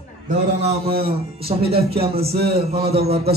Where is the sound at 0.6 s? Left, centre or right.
Centre.